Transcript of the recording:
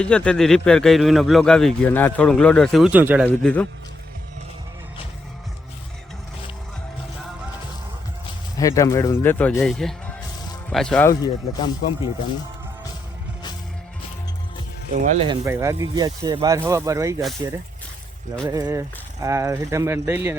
જો તેથી રિપેર કર્યું, એનો બ્લોગ આવી ગયો ને આ થોડુંક લોડરથી ઊંચું ચડાવી દીધું. હેઠા મેળવું દેતો જાય છે, પાછો આવશે એટલે કામ કમ્પ્લીટ આનું. એવું હાલે છે ને ભાઈ. વાગી ગયા છે 12, 12:15 વાગી ગયા અત્યારે. એટલે હવે આ હેઠા મેળ દઈ લઈએ.